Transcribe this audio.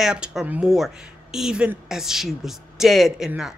Her more, even as she was dead and not.